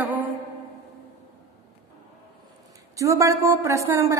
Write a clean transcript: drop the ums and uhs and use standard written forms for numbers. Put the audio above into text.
રહો. જુઓ બાળકો, પ્રશ્ન નંબર